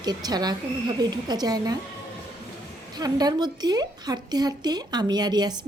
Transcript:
Ticket ছাড়া কোনোভাবেই ঢোকা যায় না। ঠান্ডার মধ্যে হাঁটতে হাঁটতে আমি আর।